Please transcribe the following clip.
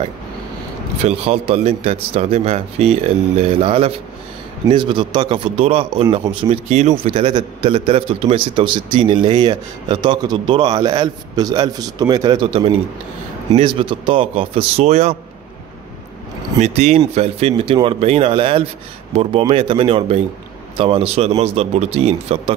في الخلطة اللي انت هتستخدمها في العلف. نسبة الطاقة في الذرة قلنا 500 كيلو في 3366 اللي هي طاقة الذرة على 1000 ب 1683. نسبة الطاقة في الصويا 200 في 2240 على 1000 ب 448. طبعا الصويا ده مصدر بروتين، فالطاقة.